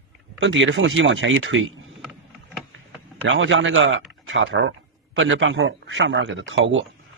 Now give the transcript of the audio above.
奔底的缝隙往前一推，然后将这个插头奔着半扣上面给它掏过。